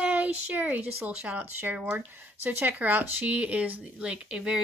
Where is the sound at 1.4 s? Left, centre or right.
Right.